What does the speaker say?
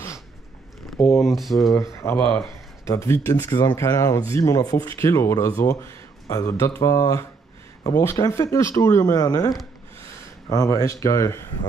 Und aber das wiegt insgesamt, keine Ahnung, 750 Kilo oder so. Also das war, da brauchst du kein Fitnessstudio mehr, ne? Aber echt geil.